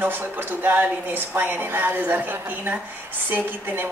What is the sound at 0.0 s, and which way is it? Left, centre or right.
Speech, right.